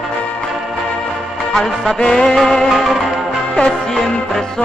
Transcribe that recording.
Al saber que siempre soy.